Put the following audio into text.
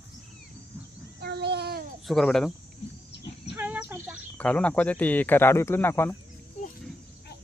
શું કરો બેટા તું? ખાલું નાખવા જાય તે રાડું એકલું જ નાખવાનું.